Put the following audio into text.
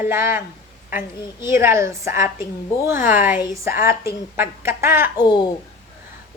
Lang ang iiral sa ating buhay, sa ating pagkatao.